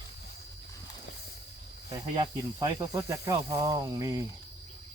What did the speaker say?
ใผใค่อยากกิ๋นไฟสดๆ จากเก๊าพ่องนี่